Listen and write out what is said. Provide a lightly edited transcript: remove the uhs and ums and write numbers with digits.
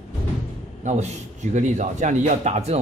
那我举个例子啊，像你要打这种。